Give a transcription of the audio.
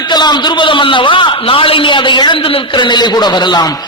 இருக்கலாம் துருபத மன்னவா, நாளை நீ அதை இழந்து நிற்கிற நிலை கூட வரலாம்.